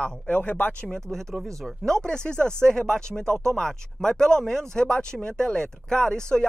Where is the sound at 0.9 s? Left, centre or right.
Centre.